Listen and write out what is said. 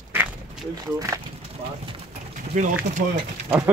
Ich bin Autofahrer.